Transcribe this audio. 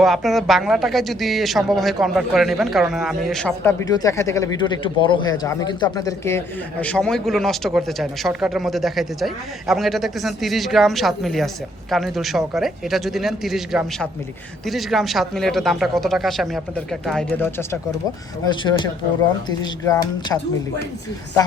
আপনারা বাংলা টাকায় যদি সম্ভব হয় কনভার্ট করে নেবেন, কারণ আমি সবটা ভিডিও দেখাইতে গেলে ভিডিওটা একটু বড় হয়ে যায়। আমি কিন্তু আপনাদেরকে সময়গুলো নষ্ট করতে চাই না, শর্টকাটের মধ্যে দেখাইতে চাই। এবং এটা দেখতেছেন 30 গ্রাম 7 মিলি আছে কানের দুল সহকারে। এটা যদি নেন 30 গ্রাম 7 মিলি, 30 গ্রাম 7 মিলি, এটার দামটা কত টাকা আসে আমি আপনাদেরকে একটা আইডিয়া দেওয়ার চেষ্টা করবো। 84 পূরণ 30 গ্রাম 7 মিলি।